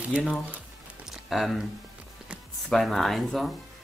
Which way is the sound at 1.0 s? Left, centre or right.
Centre.